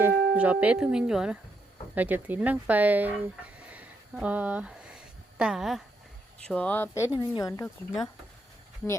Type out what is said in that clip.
Zov peb tug me nyuam no, lawv cov txiv neej pais tas, tshuav peb niag me nyuam nrog kuv nyob. Niam.